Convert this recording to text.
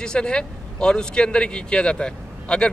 है और उसके अंदर ही किया जाता है। अगर।